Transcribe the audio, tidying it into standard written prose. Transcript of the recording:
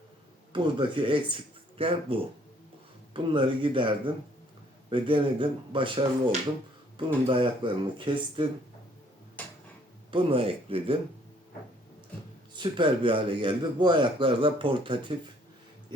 Buradaki eksiklikler bu. Bunları giderdim ve denedim. Başarılı oldum. Bunun da ayaklarını kestim. Buna ekledim. Süper bir hale geldi. Bu ayaklar da portatif.